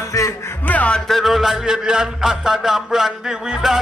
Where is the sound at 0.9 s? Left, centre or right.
Centre.